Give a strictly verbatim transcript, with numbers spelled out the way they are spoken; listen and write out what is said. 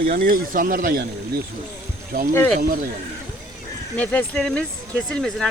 Yanıyor, insanlar da yanıyor biliyorsunuz. Canlı Evet. insanlar da yanıyor. Nefeslerimiz kesilmesin.